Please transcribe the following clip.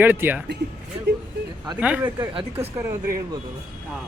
ಹೇಳ್ತೀಯಾ? ಅದಕ್ಕೆ ಅದಕ್ಕೋಸ್ಕರ ಹೋದ್ರೆ ಹೇಳ್ಬೋದಲ್ಲ.